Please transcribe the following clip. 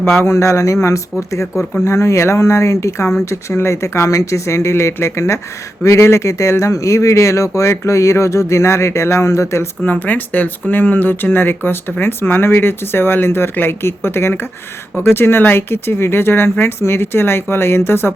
బాగుండాలని మనస్ఫూర్తిగా కోరుకుంటున్నాను. ఎలా ఉన్నారు ఏంటి కామెంట్ సెక్షన్లో అయితే కామెంట్ చేసేయండి. లేట్ లేకుండా వీడియోలకి అయితే వెళ్దాం. ఈ వీడియోలో కువైట్లో ఈరోజు దినార్ రేట్ ఎలా ఉందో తెలుసుకుందాం ఫ్రెండ్స్. తెలుసుకునే ముందు చిన్న రిక్వెస్ట్ ఫ్రెండ్స్, మన వీడియో చూసే వాళ్ళు ఇంతవరకు లైక్ ఇవ్వకపోతే కనుక ఒక చిన్న లైక్ ఇచ్చి వీడియో చూడండి ఫ్రెండ్స్. మీరు ఇచ్చే లైక్ వల్ల ఎంతో